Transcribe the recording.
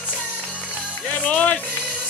Yeah, boys!